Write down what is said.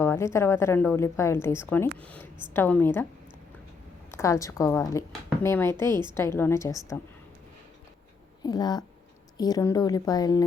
తర్వాత 2 ఉల్లిపాయలు తీసుకొని స్టవ్ మీద కాల్చుకోవాలి. మేమైతే ఈ స్టైల్లోనే చేస్తాం. ఇలా ఈ 2 ఉల్లిపాయలని.